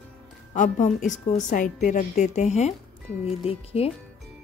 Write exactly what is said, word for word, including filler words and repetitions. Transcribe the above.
अब हम इसको साइड पे रख देते हैं। तो ये देखिए।